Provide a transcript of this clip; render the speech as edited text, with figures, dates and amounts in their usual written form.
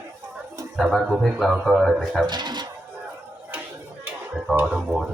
ชาวบ้านภูเพกเราก็นะครับ ขออนุโมท